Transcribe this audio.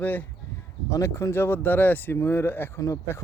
অনেকক্ষণ যাবৎ দাঁড়ায় আছি, ময়ূর এখনো।